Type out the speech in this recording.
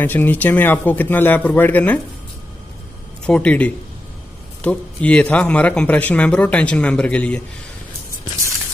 Tension नीचे में आपको कितना लैप प्रोवाइड करना है, 40D। तो ये था हमारा कंप्रेशन मेंबर और टेंशन मेंबर के लिए।